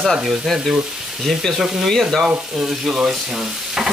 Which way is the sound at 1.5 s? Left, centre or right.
Centre.